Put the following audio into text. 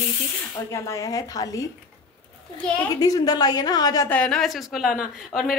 थी। और क्या लाया है थाली, ये कितनी सुंदर लाई है ना, आ जाता है ना वैसे उसको लाना। और मेरे।